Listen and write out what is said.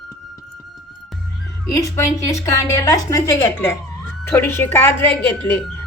20-25 कांडे लसणाचे घेतल्या, थोडीशी काजरे घेतली.